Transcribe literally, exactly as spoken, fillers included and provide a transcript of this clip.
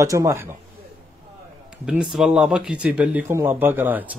مرحبا. بالنسبة la bague، كي تيبان لكم la bague راه.